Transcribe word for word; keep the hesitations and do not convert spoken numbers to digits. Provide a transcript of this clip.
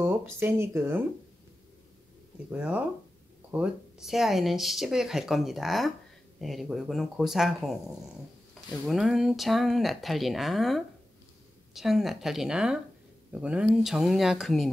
세니금 이고요. 곧 새 아이는 시집을 갈 겁니다. 네, 그리고 요거는 고사홍, 요거는 창 나탈리나, 창 나탈리나, 요거는 정냐금입니다.